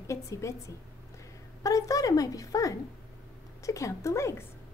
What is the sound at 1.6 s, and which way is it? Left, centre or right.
A woman's voice, left.